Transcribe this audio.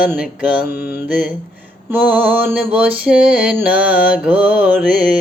কান্দে, মন বসে না ঘরে।